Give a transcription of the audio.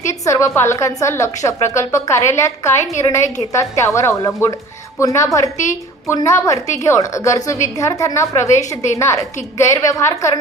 सर्व पालकांचं लक्ष प्रकल्प कार्यालयात काय निर्णय घेतात त्यावर अवलंबून. पुन्हा भरती घेऊन गरजू विद्यार्थ्यांना प्रवेश देणार की गैरव्यवहार करणार?